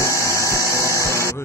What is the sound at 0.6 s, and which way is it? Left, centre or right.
Music, left.